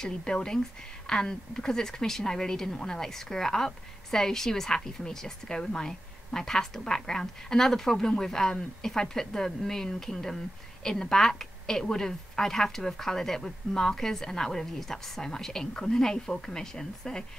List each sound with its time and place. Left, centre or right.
0.0 s speech: centre